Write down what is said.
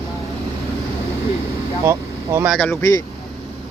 อ๋อมากับลูกพี่